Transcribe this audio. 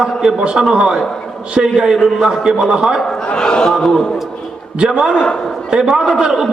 বসানো হয়, সেই গায়রুল্লাহকে বলা হয় তাগুত। যেমন ইবাদতের।